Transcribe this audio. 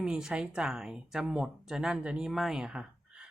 มีใช้จ่ายจะหมดจะนั่นจะนี่ไม่อะค่ะ